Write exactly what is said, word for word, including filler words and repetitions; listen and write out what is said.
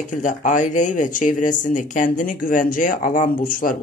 Şekilde aileyi ve çevresini kendini güvenceye alan burçlar.